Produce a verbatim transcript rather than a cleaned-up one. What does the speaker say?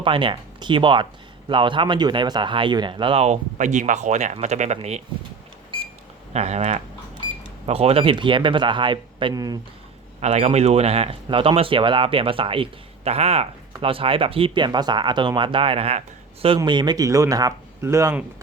ไปเนี่ยคีย์บอร์ดเราถ้ามันอยู่ในภาษาไทยอยู่เนี่ยแล้วเราไปยิงบาร์โค้ดเนี่ยมันจะเป็นแบบนี้ อ่าใช่ไหมฮะ บาร์โค้ดจะผิดเพี้ยนเป็นภาษาไทยเป็น อะไรก็ไม่รู้นะฮะเราต้องมาเสียเวลาเปลี่ยนภาษาอีก แต่ถ้าเราใช้แบบที่เปลี่ยนภาษาอัตโนมัติได้นะฮะซึ่งมีไม่กี่รุ่นนะครับ เรื่อง